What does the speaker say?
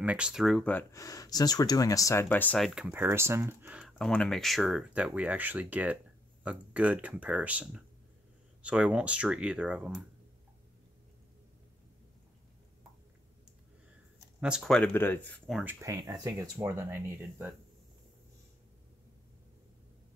Mix through, but since we're doing a side-by-side comparison, I want to make sure that we actually get a good comparison. So I won't stir either of them. That's quite a bit of orange paint. I think it's more than I needed, but.